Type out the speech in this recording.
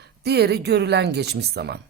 Diğeri görülen geçmiş zaman.